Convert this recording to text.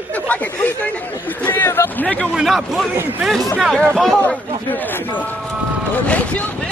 Nigga, we're not bullying bitch now. Hey, chill, bitch.